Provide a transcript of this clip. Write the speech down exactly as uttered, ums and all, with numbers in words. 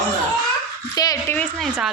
ते टीव्हीच नाही चालू.